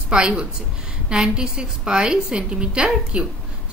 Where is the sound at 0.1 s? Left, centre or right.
Centre.